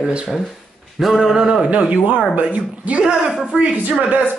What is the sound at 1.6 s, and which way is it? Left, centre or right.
A woman's voice, right.